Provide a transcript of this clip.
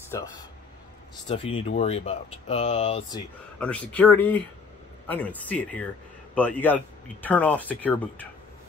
Stuff you need to worry about. Let's see. Under security, I don't even see it here, but you turn off secure boot.